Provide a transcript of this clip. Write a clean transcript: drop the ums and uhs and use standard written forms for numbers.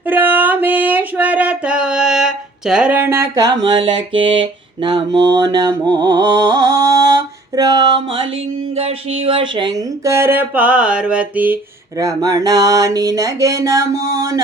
ರಾಮೇಶ್ವರ ತವ ಚರಣ ಕಮಲಕ್ಕೆ ನಮೋ ನಮೋ. ರಾಮಲಿಂಗ ಶಿವಶಂಕರ ಪಾರ್ವತಿ ರಮಣ ನಿನಗೆ ನಮೋ.